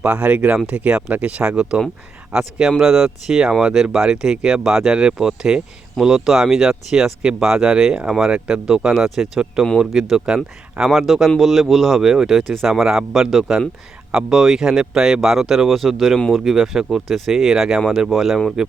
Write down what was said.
পাহাড়ি গ্রাম থেকে আপনাকে স্বাগতম। আজকে আমরা যাচ্ছি আমাদের বাড়ি থেকে বাজারের পথে। মূলত আমি যাচ্ছি আজকে বাজারে। আমার একটা দোকান আছে, ছোট্ট মুরগির দোকান। আমার দোকান বললে ভুল হবে, ওইটা হচ্ছে আমার আব্বার দোকান। আব্বা ওইখানে প্রায় 12-13 বছর ধরে মুরগি ব্যবসা করতেছে। এর আগে আমাদের ব্রয়লার মুরগির।